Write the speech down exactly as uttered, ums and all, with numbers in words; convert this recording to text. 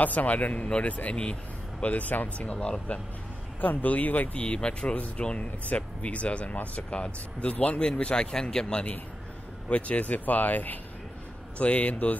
Last time I didn't notice any, but this time I'm seeing a lot of them. I can't believe like the metros don't accept visas and MasterCards. There's one way in which I can get money, which is if I play in those.